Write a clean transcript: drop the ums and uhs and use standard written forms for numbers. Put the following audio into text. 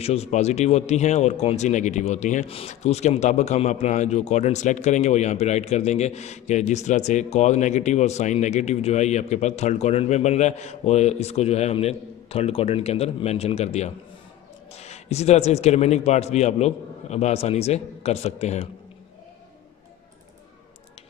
Positive होती हैं और कौन सी नेगेटिव होती हैं। तो उसके मुताबिक हम अपना जो क्वाड्रेंट सेलेक्ट करेंगे और यहाँ पे राइट कर देंगे कि जिस तरह से कॉस नेगेटिव और साइन नेगेटिव जो है ये आपके पास थर्ड क्वाड्रेंट में बन रहा है और इसको जो है हमने थर्ड क्वाड्रेंट के अंदर मेंशन कर दिया। इसी तरह से इसके रिमेनिंग पार्ट्स भी आप लोग अब आसानी से कर सकते हैं।